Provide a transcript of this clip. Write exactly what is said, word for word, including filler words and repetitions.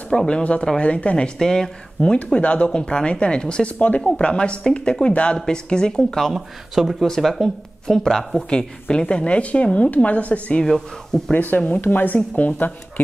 Problemas através da internet. Tenha muito cuidado ao comprar na internet. Vocês podem comprar, mas tem que ter cuidado, pesquisem com calma sobre o que você vai com- comprar, porque pela internet é muito mais acessível, o preço é muito mais em conta que